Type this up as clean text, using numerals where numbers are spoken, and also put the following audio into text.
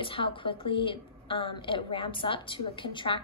Is how quickly it ramps up to a contraction.